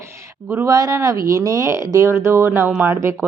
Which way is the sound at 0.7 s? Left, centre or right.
Right.